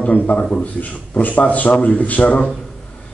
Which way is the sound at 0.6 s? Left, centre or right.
Left.